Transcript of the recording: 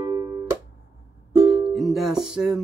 And I said,